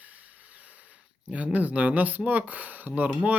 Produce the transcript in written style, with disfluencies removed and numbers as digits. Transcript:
Я не знаю, на смак нормально.